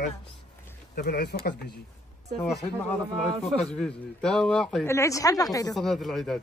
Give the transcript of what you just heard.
دابا العيد فوقاش بيجي؟ تا واحد ما عارف العيد فوقاش بيجي، تا واحد. العيد شحال باقي له؟ خصوصا هذا العيد.